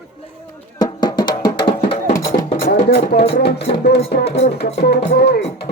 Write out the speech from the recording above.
माझ्या पांडुरंग शिंदे यांच्याकडे 100 रुपये.